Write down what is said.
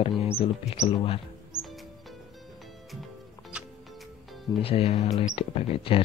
Itu lebih keluar. Ini saya ledek pakai jari.